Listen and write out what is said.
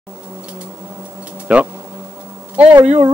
Ja. Are you